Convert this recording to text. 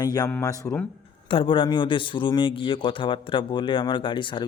Yamaha showroom. তারপর আমি ওদের শোরুমে গিয়ে কথাবার্তা বলে আমার গাড়ি সার্ভিস।